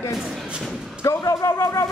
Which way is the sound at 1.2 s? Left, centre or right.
Left.